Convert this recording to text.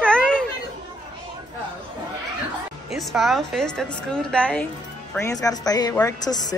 Okay. It's Fall Fest at the school today. Friends got to stay at work till